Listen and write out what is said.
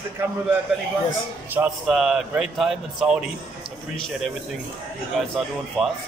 The camera there, Benny Blanco. Yes. Just a great time in Saudi. Appreciate everything you guys are doing for us.